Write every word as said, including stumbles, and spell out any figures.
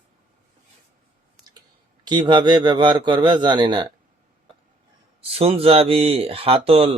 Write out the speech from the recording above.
কিভাবে ব্যবহার করবে জানি না। সুনজাবি হাতল।